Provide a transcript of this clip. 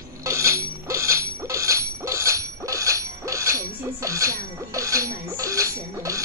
重新想象一个充满新潜能。